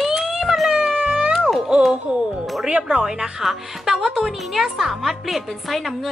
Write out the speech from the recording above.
มาแล้ว โอ้โห เรียบร้อยนะคะ แต่ว่าตัวนี้เนี่ยสามารถเปลี่ยนเป็นไส้น้ำเงิน